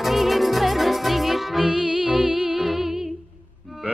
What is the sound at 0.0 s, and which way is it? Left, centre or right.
Music, centre.